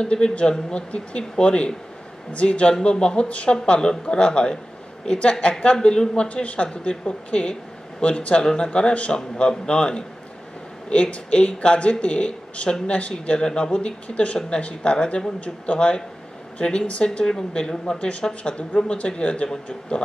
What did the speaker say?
দেবের জন্মতিথির পরে যে জন্ম মহোৎসব পালন করা হয়, এটা একা বেলুড় মঠের সাধুদের পক্ষে পরিচালনা করা সম্ভব নয়। এই কাজেতে সন্ন্যাসী যারা নবদীক্ষিত সন্ন্যাসী তারা যেমন যুক্ত হয়, ট্রেনিং সেন্টার এবং বেলুড় মঠের সব সাধু ব্রহ্মচারীরা যেমন যুক্ত হয়।